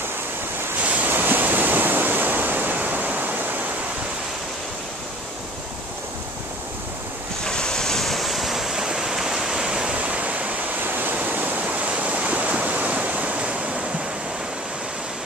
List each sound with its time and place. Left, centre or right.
0.8 s waves: right
7.4 s waves: centre
8.8 s waterfall: centre; by 10.6 s right
10.8 s waves: right